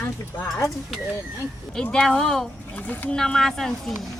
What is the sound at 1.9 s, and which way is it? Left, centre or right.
Speech, centre.